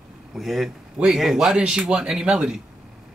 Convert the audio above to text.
We had. Wait, but why didn't she want any melody?